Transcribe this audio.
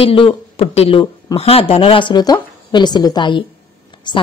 ఇల్లు పుట్టిల్లు మహాధనరాశులతో వెలిసిల్లుతాయి.